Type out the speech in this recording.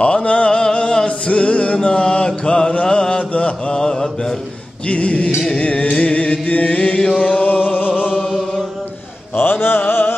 Anasına karada haber gidiyor. Ana.